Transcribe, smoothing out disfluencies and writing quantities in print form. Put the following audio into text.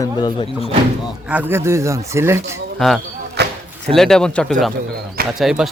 বেলাল ভাই? আজকে দুইজন সিলেট। হ্যাঁ, সিলেট এবং চট্টগ্রাম। আচ্ছা, এই পাশ।